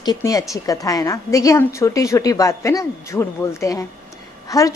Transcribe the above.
कितनी अच्छी कथा है ना। देखिए, हम छोटी छोटी बात पे ना झूठ बोलते हैं। हर।